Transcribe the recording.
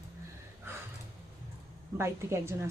বাইরে থেকে একজন।